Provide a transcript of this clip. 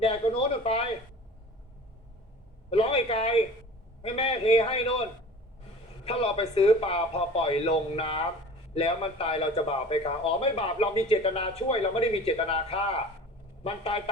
แดกตัวโน้นไป ร้องไอ้ไกลให้แม่เทให้โน่น ถ้าเราไปซื้อปลาพอปล่อยลงน้ำแล้วมันตายเราจะบาปไหมคะอ๋อไม่บาปเรามีเจตนาช่วยเราไม่ได้มีเจตนาฆ่า มันตาย